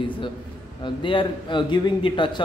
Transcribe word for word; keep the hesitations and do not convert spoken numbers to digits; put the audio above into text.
Uh, they are uh, giving the touch.